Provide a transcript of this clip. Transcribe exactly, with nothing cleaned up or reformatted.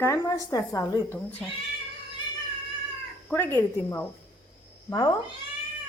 काय मस्त चालू आहे तुमच्या? कुठे गेली ती माऊ? माऊ.